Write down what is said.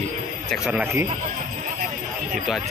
Cek sound lagi. Itu aja.